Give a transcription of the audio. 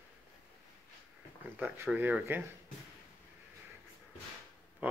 And back through here again.